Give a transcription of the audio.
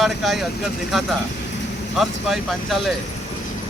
વિશાળકાય અજગર દેખાતા હર્ષભાઈ પાંચાલે.